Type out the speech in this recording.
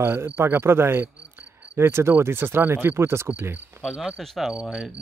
Pa ga prodaje, već se dovodi sa strane 3 puta skuplje. Pa znate šta,